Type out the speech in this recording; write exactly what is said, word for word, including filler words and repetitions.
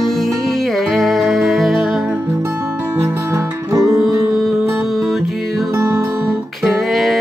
Air. Would you care?